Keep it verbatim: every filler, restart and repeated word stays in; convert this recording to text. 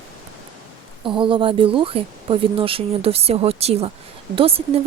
Голова білухи по відношенню до всього тіла досить невелика.